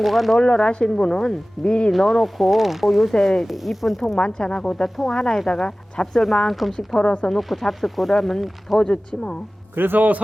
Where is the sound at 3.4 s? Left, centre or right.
Centre.